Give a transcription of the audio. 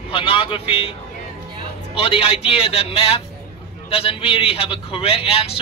Pornography, or the idea that math doesn't really have a correct answer.